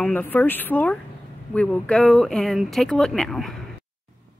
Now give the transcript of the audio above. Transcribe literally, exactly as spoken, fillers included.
On the first floor, we will go and take a look now.